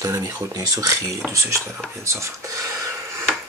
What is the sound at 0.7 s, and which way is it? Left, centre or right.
Speech, right.